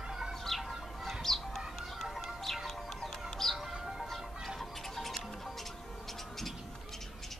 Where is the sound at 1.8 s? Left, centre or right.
Centre.